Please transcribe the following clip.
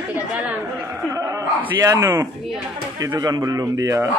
Tidak jalan. Si Anu. Iya. Itu kan belum dia.